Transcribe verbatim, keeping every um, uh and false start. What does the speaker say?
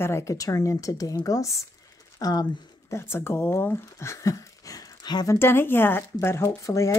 That I could turn into dangles. Um, that's a goal. I haven't done it yet, but hopefully I